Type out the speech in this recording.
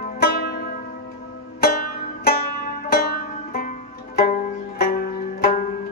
(no speech)